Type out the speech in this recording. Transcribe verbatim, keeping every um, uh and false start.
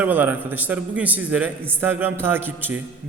Merhabalar arkadaşlar. Bugün sizlere Instagram takipçi,